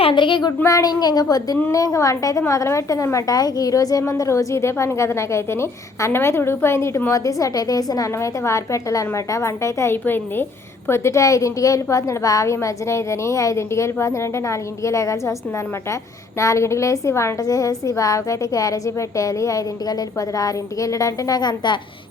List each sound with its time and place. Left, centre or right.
0.1 s child singing: left
0.6 s a woman's voice: left
7.1 s a woman's voice: left
9.9 s a woman's voice: left
16.4 s a woman's voice: left
17.4 s a woman's voice: left